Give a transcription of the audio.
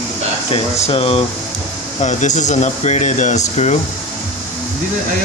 Okay, so this is an upgraded screw.